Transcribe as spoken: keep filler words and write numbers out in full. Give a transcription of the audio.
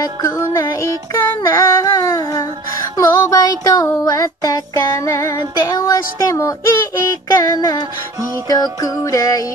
くないかな。もうバイト終わったかな。電話してもいいかな。二度くらい。